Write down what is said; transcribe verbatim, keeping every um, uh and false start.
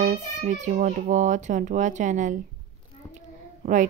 Which you want to watch onto our channel. Right.